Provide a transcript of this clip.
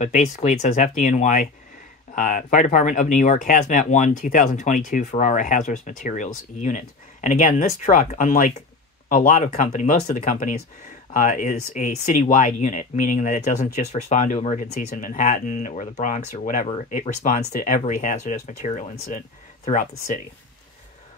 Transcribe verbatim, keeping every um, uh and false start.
But basically it says F D N Y, uh, Fire Department of New York, Hazmat one, two thousand twenty-two Ferrara Hazardous Materials Unit. And again, this truck, unlike a lot of company, most of the companies, uh, is a citywide unit, meaning that it doesn't just respond to emergencies in Manhattan or the Bronx or whatever. It responds to every hazardous material incident throughout the city.